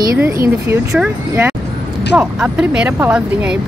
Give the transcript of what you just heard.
Need in the future, yeah? Bom, a primeira palavrinha aí.